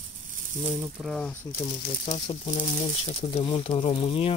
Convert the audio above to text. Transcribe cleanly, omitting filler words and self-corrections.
Noi nu prea suntem învățați să punem mulch și atât de mult în România.